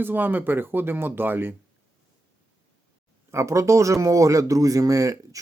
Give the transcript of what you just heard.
З вами переходимо далі. А продовжимо огляд, друзі, ми.